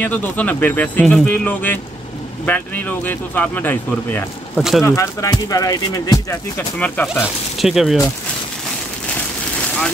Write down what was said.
तो 290 रुपये। Single piece लोगे, बेल्ट नहीं लोगे तो साथ में 250 रुपये है। अच्छा जी। हर तरह की वैरायटी मिल जाएगी जैसी कस्टमर चाहता है। ठीक है भैया।